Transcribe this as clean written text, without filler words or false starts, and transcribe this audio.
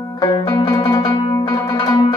(no speech)